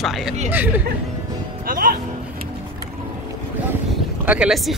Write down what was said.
Try it. Yeah. I'm on. Okay, let's see.